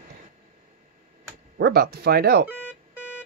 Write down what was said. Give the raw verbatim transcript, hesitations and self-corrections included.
We're about to find out.